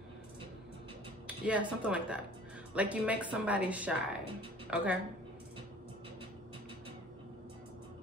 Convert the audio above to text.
Yeah, something like that. Like you make somebody shy, okay?